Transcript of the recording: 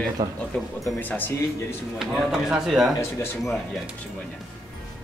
Otomisasi, jadi semuanya. Oh, otomisasi ya? Ya sudah semua, ya semuanya.